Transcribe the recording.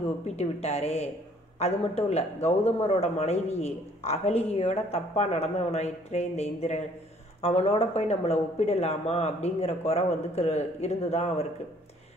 ஒப்பிட்டு விட்டாரே. அது மட்டும் இல்லை, கௌதமரோட மனைவி அகலிகையோட தப்பாக நடந்தவனாயிற்றே இந்த இந்திரன், அவனோட போய் நம்மளை ஒப்பிடலாமா அப்படிங்கிற குறை வந்து இருந்துதான் அவருக்கு.